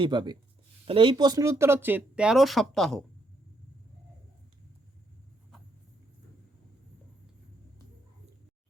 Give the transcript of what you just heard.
পাবে। তাহলে এই প্রশ্নের উত্তর হচ্ছে 13 সপ্তাহ।